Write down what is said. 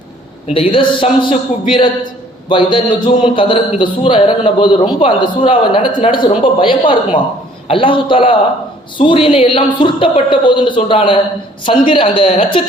இந்த இத ஷம்சு குவ்விரத் வ இத நுஜூமுன் கதரத், இந்த சூரா இறங்கின போது ரொம்ப அந்த சூறாவை நினைச்சு நினைச்சு ரொம்ப பயமா இருக்குமா. அல்லாஹு தாலா சூரியனை எல்லாம் சுருட்டப்பட்ட போதுன்னு சொல்றானே, சந்திர அந்த நட்சத்திர.